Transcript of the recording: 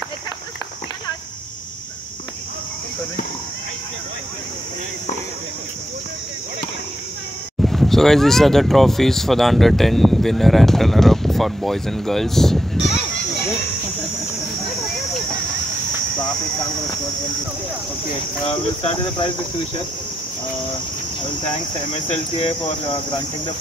So guys, these are the trophies for the under 10 winner and runner up for boys and girls. Okay, we'll start with the prize distribution. I will thank MSLTA for granting the